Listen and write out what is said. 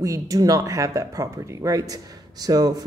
We do not have that property, right? So